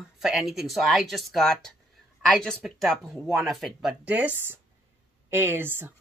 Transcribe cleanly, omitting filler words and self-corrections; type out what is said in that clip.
for anything. So I just picked up one of it, but this is